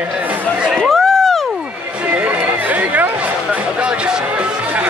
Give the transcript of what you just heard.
Woo! There you go.